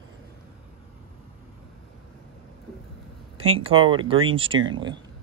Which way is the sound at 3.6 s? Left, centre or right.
Centre.